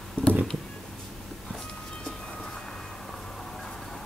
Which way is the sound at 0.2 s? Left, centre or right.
Left.